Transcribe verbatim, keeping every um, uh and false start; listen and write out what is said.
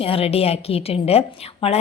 റെഡിയാക്കിയിട്ടുണ്ട്. വളരെ.